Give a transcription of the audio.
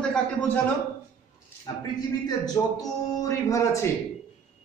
কাকে বোঝালো না, পৃথিবীতে যত রিভার আছে।